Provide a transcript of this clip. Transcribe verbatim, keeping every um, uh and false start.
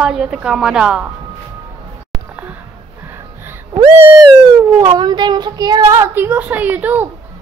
Rayos de cámara. ¡Uh! Aún tenemos aquí a los antiguos de YouTube.